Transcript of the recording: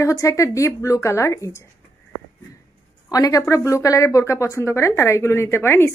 হচ্ছে একটা deep blue colour. এই যে অনেক আপুরা ব্লু কালারের বোরকা পছন্দ করেন, তারা এগুলো নিতে পারেন।